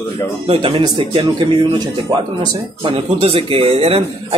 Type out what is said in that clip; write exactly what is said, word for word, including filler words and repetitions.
El cabrón. No, y también este Keanu que mide uno ochenta y cuatro, no sé. Bueno, el punto es de que eran...